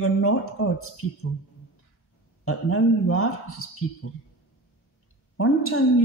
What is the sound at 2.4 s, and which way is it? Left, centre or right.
A woman's voice, left.